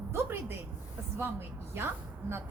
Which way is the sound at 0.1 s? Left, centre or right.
Right.